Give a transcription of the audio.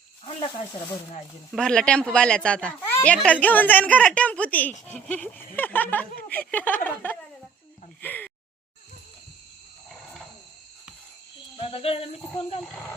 आणला काय सर भरून आजीनं? भरला टेम्पो बाल्याचा, आता एकटाच घेऊन जाईन घरात टेम्पो ती. माझ्या गळ्याला मिठी कोण घालतं?